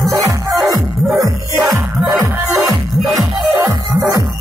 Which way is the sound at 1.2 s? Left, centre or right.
Right.